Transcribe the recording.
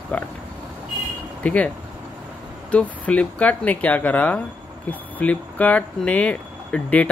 ठीक है। तो फ्लिपकार्ट ने क्या करा कि फ्लिपकार्ट ने डेटा